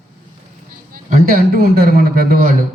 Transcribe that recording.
అంటే అంటూ ఉంటారు మన పెద్దవాళ్ళు.